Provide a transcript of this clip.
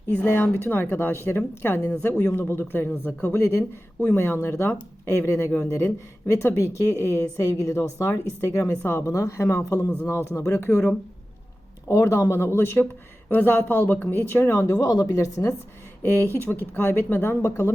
İzleyen bütün arkadaşlarım, kendinize uyumlu bulduklarınızı kabul edin. Uymayanları da evrene gönderin. Ve tabii ki sevgili dostlar, Instagram hesabını hemen falımızın altına bırakıyorum. Oradan bana ulaşıp özel fal bakımı için randevu alabilirsiniz. Hiç vakit kaybetmeden bakalım.